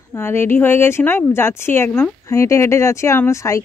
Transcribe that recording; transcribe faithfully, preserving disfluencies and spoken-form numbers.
Ready হয়ে গেছি নয়, যাচ্ছি একদম হেঁটে হেঁটে যাচ্ছি। আর আমার সাইকেল।